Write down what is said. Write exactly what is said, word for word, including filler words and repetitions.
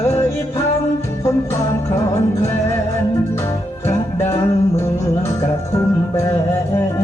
ยพังพ้นความคลอนแคลน พระดังเมืองกระทุ่มแบน